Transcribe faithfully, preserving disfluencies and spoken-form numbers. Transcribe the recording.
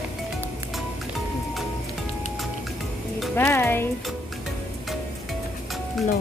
Bye.